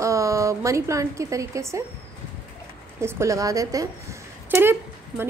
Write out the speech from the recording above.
Money plant के तरीके से इसको लगा देते हैं। चलिए मनी।